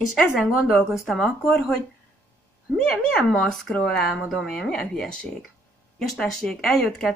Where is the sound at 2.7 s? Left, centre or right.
Centre.